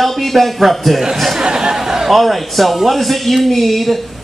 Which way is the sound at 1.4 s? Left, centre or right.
Right.